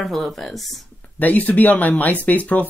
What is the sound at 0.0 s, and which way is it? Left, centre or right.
Speech, centre.